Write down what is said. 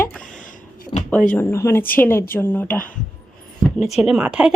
ওই জন্য, মানে ছেলের জন্য ওটা, মানে ছেলে মাথায়।